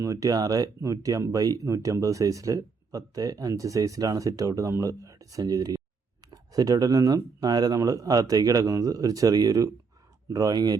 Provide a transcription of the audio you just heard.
106 150 150 സൈസിൽ 10 5 സൈസിലാണ് sit out നമ്മൾ ഡിസൈൻ ചെയ്തിരിക്കുന്നത്. സിറ്റ് ഔട്ടിൽ നിന്നും നേരെ നമ്മൾ അകത്തേക്ക് കിടക്കുന്നത് ഒരു ചെറിയൊരു ഡ്രോയിങ്.